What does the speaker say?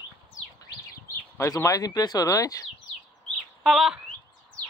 Mas o mais impressionante, olha lá!